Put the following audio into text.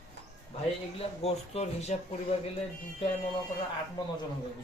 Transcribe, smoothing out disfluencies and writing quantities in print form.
ভাই এগুলা গোস্তর হিসাব করিবা গেলে দুটায় মনে করো 8 মণ ওজন হবে।